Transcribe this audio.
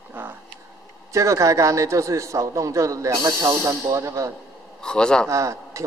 啊，这个开关呢，就是手动，就两个超声波这个合上啊。调。